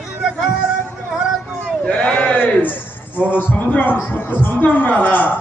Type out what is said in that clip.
ఓ సముద్రం, సప్త సముద్రం రాలా.